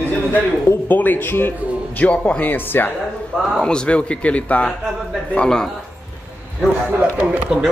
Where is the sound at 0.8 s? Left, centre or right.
Left.